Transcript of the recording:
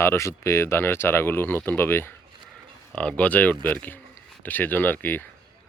ওষুধ পেয়ে ধানের চারাগুলো নতুনভাবে গজায় উঠবে আর কি। তো সেই জন্য আর কি।